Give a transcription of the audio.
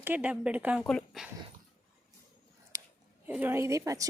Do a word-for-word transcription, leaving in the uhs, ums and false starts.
డబ్బెడు కంకులు. ఇది పచ్చి.